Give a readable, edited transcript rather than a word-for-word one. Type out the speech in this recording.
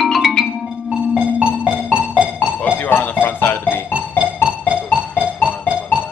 Both you are on the front side of the beat.